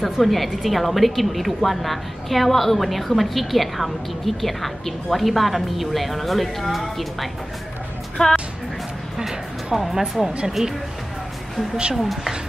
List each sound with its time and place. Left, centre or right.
0.0 s a woman's voice: centre
8.2 s speech: left
9.8 s speech: centre
11.9 s speech: centre